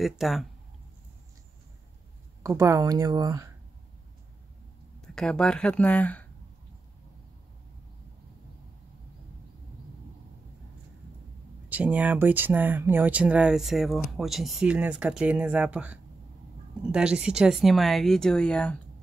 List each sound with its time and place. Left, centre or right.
0.0 s speech: centre
2.4 s speech: centre
5.0 s speech: centre
11.7 s speech: centre